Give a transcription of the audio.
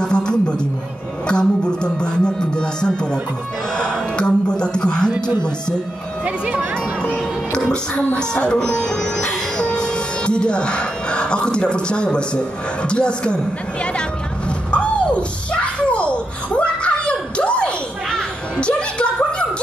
Apapun bagimu. Kamu berutang banyak penjelasan padaku. Kamu buat hatiku hancur, Base. Untuk bersama Sarul. Tidak, aku tidak percaya, Base. Jelaskan. Oh, Syahrul, what are you doing? Jadi kelakuan you.